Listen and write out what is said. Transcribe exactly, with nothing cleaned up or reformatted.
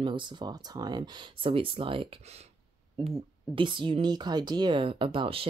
Most of our time. So it's like this unique idea about